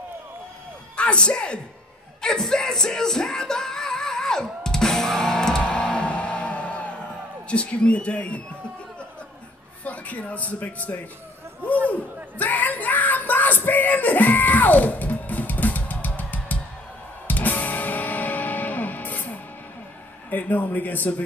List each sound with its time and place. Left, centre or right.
0.9 s speech: left
2.2 s music: centre
7.4 s a man's voice: left
9.8 s a man's voice: left
12.4 s yell: left
17.3 s music: left
20.2 s a man's voice: left